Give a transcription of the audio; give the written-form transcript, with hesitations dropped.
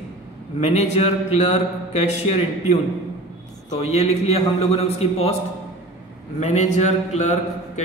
Manager, clerk, cashier and peon. तो ये लिख लिया हम लोगों ने उसकी post, manager, clerk,